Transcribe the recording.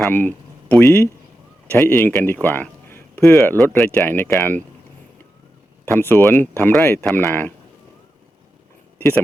ทำปุ๋ย ใช้เองกันดีกว่า เพื่อลดรายจ่ายในการ ทำสวนทำไร่ทำนา ที่สำ